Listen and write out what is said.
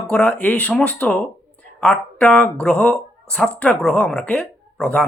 করা, এই সমস্ত 8টা গ্রহ, 7টা গ্রহ আমরাকে প্রদান।